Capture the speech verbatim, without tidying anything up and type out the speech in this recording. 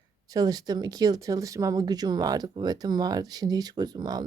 Çalıştım, iki yıl çalıştım ama gücüm vardı, kuvvetim vardı. Şimdi hiç gözüm almıyor.